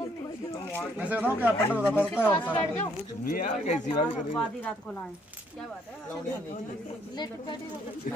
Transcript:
वैसे बताऊँ क्या पंडित बताता रहता है और सारा। नहीं यार, कैसी बात कर रही हो? आधी रात को लाए। क्या बात है?